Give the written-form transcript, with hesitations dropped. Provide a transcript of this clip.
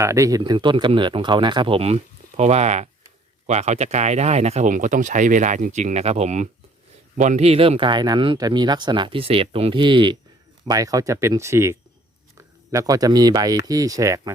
ได้เห็นถึงต้นกำเนิดของเขานะครับผมเพราะว่า กว่าเขาจะกลายได้นะครับผมก็ต้องใช้เวลาจริง ๆ นะครับผม บอนที่เริ่มกลายนั้นจะมีลักษณะพิเศษตรงที่ ใบเขาจะเป็นฉีก แล้วก็จะมีใบที่แฉกนะ